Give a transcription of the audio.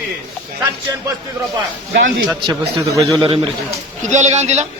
735 रुपये. गांधी. 735 रुपये ज्वेलरी मिरची. किती आले गांधीला?